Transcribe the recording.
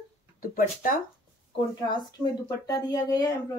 दुपट्टा, contrast में दुपट्टा दिया गया है।